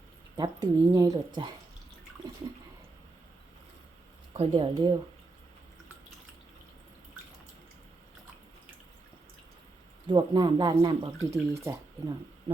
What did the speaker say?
จับติ้วใหญ่ๆ โลดจ้ะ ค่อยแล้วเร็ว ลวกน้ำล้างน้ำออกดีๆ จ้ะพี่น้อง